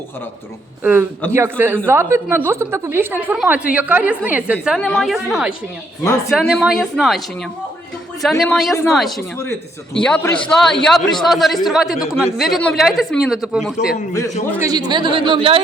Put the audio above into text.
Характеру. Як це? Адміністративне Запит на доступ на публічну інформацію. Яка різниця? Це не має значення. Це не має значення. Це не має значення. Посваритися тут. Я прийшла зареєструвати документ. Ви відмовляєтесь мені не допомогти? Ніхто вам нічому не Скажіть, ви відмовляєтесь?